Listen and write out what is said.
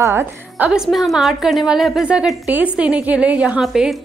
अब इसमें हम ऐड करने वाले हैं पिज़्ज़ा का टेस्ट देने के लिए यहाँ पे।